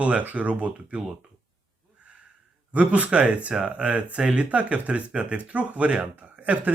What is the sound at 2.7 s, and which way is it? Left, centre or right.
Speech, right.